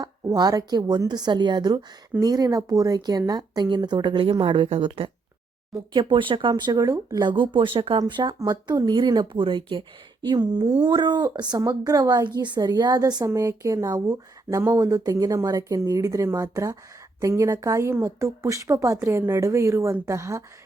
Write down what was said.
ವಾರಕ್ಕೆ ಒಂದು ಸಲಿಯಾದರೂ ನೀರಿನ ಪೂರೈಕೆಯನ್ನು ತೆಂಗಿನ ತೋಟಗಳಿಗೆ ಮಾಡಬೇಕಾಗುತ್ತೆ. ಮುಖ್ಯ ಪೋಷಕಾಂಶಗಳು, ಲಘು ಪೋಷಕಾಂಶ ಮತ್ತು ನೀರಿನ ಪೂರೈಕೆ, ಈ ಮೂರು ಸಮಗ್ರವಾಗಿ ಸರಿಯಾದ ಸಮಯಕ್ಕೆ ನಾವು ನಮ್ಮ ಒಂದು ತೆಂಗಿನ ಮರಕ್ಕೆ ನೀಡಿದರೆ ಮಾತ್ರ ತೆಂಗಿನಕಾಯಿ ಮತ್ತು ಪುಷ್ಪ ಪಾತ್ರೆಯ ನಡುವೆ ಇರುವಂತಹ.